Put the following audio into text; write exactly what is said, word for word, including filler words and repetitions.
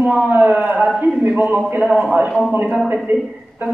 Moins euh, rapide, mais bon, dans ce cas-là, on- je pense qu'on n'est pas pressé.